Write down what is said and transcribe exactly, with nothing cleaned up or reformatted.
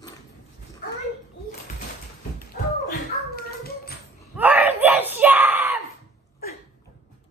Where's the chef?